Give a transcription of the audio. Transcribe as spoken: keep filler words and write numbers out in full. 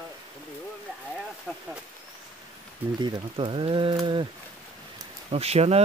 Mình đi được nó tôi nó xé nó.